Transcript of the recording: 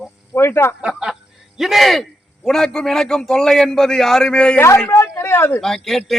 போயிட்டான். இனி உனக்கும் எனக்கும் தொல்லை என்பது யாருமே இல்லை. யாருமே கிடையாது. நான் கேட்டேன்.